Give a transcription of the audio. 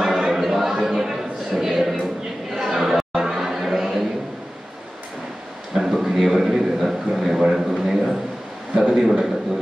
ஒரு வார்த்தை மட்டும் சொல்லியருளும், நலமடையும். அன்புக்குரியவர்களே, இது நற்கருணை வழங்கும் நேரம். தகுதியுள்ள.